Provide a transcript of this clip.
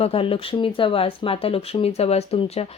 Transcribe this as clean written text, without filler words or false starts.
बघा, लक्ष्मीचा वास, माता लक्ष्मीचा वास तुमच्या.